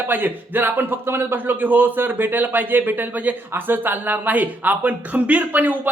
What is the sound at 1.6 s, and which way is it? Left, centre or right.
A man's voice, right.